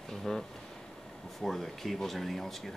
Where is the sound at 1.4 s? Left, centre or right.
Centre.